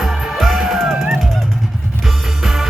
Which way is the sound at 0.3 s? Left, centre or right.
Centre.